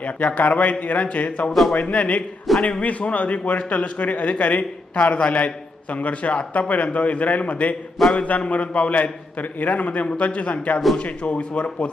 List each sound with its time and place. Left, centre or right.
0.0 s a man's voice: left
2.5 s a sound: centre
2.8 s a man's voice: left
8.3 s a man's voice: left